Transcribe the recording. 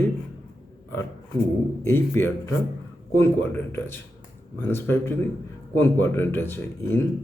আর 2 এই পেয়ারটা কোন কোয়াড্রেন্টে আছে? -5 ডিগ্রি কোন কোয়াড্রেন্টে আছে? ইন।